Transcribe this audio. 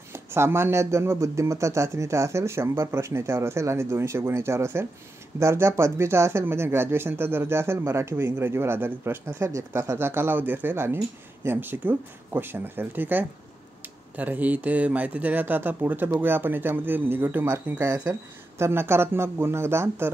सामान्य ज्ञान व बुद्धिमत्ता चाचणीचा असेल, 100 प्रश्न याच्यावर असेल आणि 200 गुण याच्यावर असेल. दर्जा पदवीचा असेल, म्हणजे ग्रॅज्युएशनचा दर्जा असेल. मराठी व इंग्रजीवर आधारित प्रश्न असेल, 1 तासाचा कालावधी असेल आणि MCQ question असेल. ठीक आहे, तर ही इथे माहिती झाली. आता पुढचं बघूया आपण याच्यामध्ये निगेटिव्ह मार्किंग काय असेल. तर नकारात्मक गुणदान, तर.